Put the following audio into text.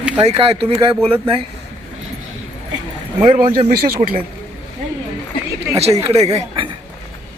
ताई, काय तुम्ही काय बोलत नाही? मयूर भाऊंच्या मिसेस कुठले आहेत? अच्छा, इकडे आहे काय?